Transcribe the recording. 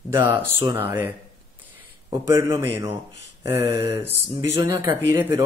da suonare, o perlomeno bisogna capire però.